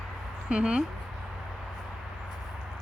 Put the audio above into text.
Hı.